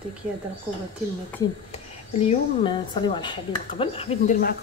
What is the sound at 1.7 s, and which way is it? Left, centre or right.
A woman's voice, centre.